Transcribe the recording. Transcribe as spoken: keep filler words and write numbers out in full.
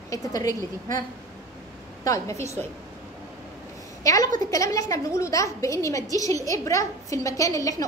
حتة الرجل دي؟ ها؟ طيب مفيش سؤال. إيه علاقة الكلام اللي إحنا بنقوله ده باني ما اديش الابره في المكان اللي إحنا؟